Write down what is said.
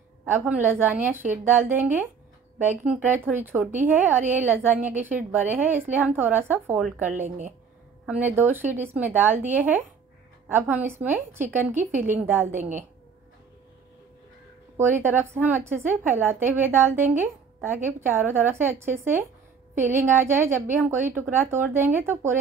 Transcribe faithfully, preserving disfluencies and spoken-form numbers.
अब हम lasagne sheet डाल देंगे। बेकिंग ट्रे थोड़ी छोटी है और ये लज़ानिया की शीट बड़े है, इसलिए हम थोड़ा सा फोल्ड कर लेंगे। हमने दो शीट इसमें डाल दिए हैं। अब हम इसमें चिकन की फिलिंग डाल देंगे। पूरी तरफ से हम अच्छे से फैलाते हुए डाल देंगे ताकि चारों तरफ से अच्छे से फीलिंग आ जाए। जब भी हम कोई टुकड़ा तोड़ देंगे तो पूरे।